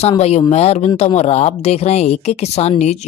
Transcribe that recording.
किसान भाइयों, मैं अरविंद तंवर, आप देख रहे हैं एक किसान न्यूज।